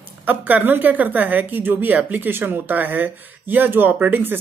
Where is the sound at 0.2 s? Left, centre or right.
Right.